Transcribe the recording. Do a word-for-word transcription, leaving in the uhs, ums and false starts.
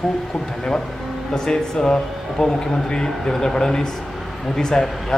खूप खूप धन्यवाद. तसेच अ, उपमुख्यमंत्री देवेंद्र फडणवीस, मोदी साहेब ह्या.